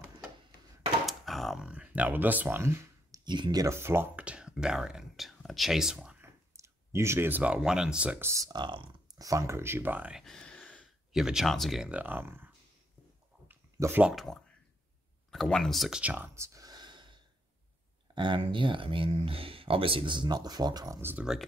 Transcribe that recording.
Now with this one, you can get a flocked variant, a chase one. Usually it's about 1 in 6 Funkos you buy. You have a chance of getting the flocked one, like a 1 in 6 chance. And yeah, I mean, obviously this is not the flocked one, this is the